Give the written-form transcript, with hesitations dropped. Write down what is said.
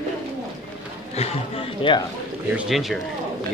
Yeah, here's Ginger.